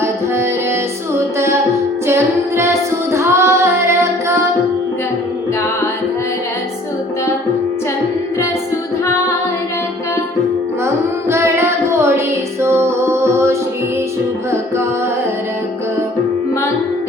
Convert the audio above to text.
ಧರ ಸುತ ಚಂದ್ರ ಸುಧಾರಕ. ಗಂಗಾಧರ ಸುತ ಚಂದ್ರ ಸುಧಾರಕ. ಮಂಗಳಗೊಳಿಸೋ ಶ್ರೀ ಶುಭಕಾರಕ. ಮಂಗಳ.